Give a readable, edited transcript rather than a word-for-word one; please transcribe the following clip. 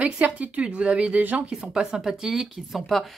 Avec certitude, vous avez des gens qui ne sont pas sympathiques, qui ne sont pas...